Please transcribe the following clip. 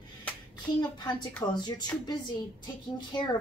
King of Pentacles, you're too busy taking care of